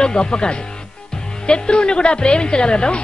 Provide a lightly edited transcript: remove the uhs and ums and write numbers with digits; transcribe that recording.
గొప్ప కాదు, శత్రువుని కూడా ప్రేమించగలగడం.